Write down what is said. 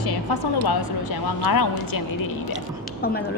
ရှင် First လို့ပါလို့ဆိုလို့ရှိရင်က9000ဝန်းကျင်လေးတွေကြီးပဲ။ပုံမှန်ဆို။